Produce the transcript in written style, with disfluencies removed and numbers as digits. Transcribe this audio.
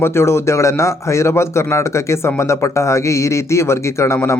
97 ಹುದ್ದೆಗಳನ್ನು ಹೈದರಾಬಾದ್ ಕರ್ನಾಟಕಕ್ಕೆ ಸಂಬಂಧಪಟ್ಟ ಹಾಗೆ ಈ ರೀತಿ ವರ್ಗೀಕರಣವನ್ನು.